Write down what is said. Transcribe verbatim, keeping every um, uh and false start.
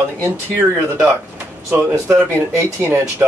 On the interior of the duct. So instead of being an eighteen inch duct,